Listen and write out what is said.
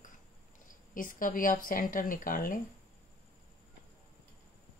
इसका भी आप सेंटर निकाल लें।